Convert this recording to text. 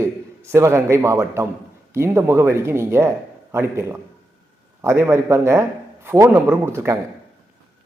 சிவகங்கை மாவட்டம். இந்த முகவரிக்கு நீங்கள் அனுப்பிடலாம். அதே மாதிரி பாருங்கள், ஃபோன் நம்பரும் கொடுத்துருக்காங்க.